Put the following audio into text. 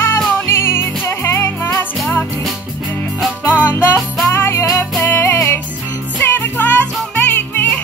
I won't need to hang my stocking there upon the fireplace. Santa Claus will make me.